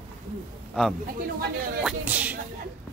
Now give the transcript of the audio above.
Ay, kinuha ni Kuya James.